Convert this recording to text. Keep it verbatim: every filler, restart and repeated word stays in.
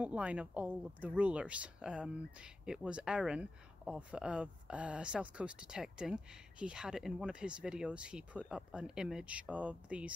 Outline of all of the rulers. Um, it was Aaron off of uh, South Coast Detecting. He had it in one of his videos. He put up an image of these.